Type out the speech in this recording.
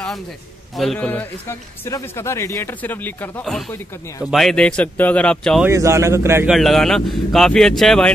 आराम से। बिल्कुल। इसका सिर्फ इसका था रेडिएटर सिर्फ लीक करता और कोई दिक्कत नहीं है। तो भाई देख सकते हो, अगर आप चाहो ये जाना का क्रैश गार्ड लगाना काफी अच्छा है भाई।